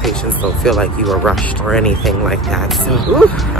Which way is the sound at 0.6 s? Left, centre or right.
Centre.